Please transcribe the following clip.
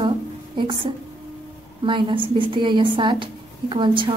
X minus 20 तिया 60 equal 6।